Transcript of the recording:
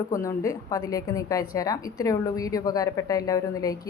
കൊടുക്കുന്നുണ്ട്. അപ്പോൾ അതിലേക്ക് നിങ്ങൾക്ക് അയച്ചു തരാം. ഇത്രയേ ഉള്ളൂ. വീഡിയോ ഉപകാരപ്പെട്ട എല്ലാവരും ഒന്ന് ലൈക്ക്.